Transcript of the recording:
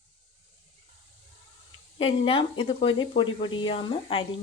എല്ലാം ഇതുപോലെ പൊടി പൊടിയാന്ന്.